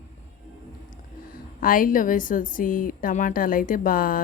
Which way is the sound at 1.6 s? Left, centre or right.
Left.